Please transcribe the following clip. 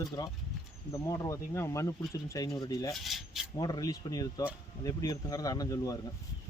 இருக்கிறோம். இந்த மோட்டர் பார்த்திங்கன்னா மண் பிடிச்சிருந்துச்சு 500 அடியில். மோட்டர் ரிலீஸ் பண்ணி எடுத்தோம். அது எப்படி எடுத்துங்கிறத அண்ணன் சொல்லுவாருங்க.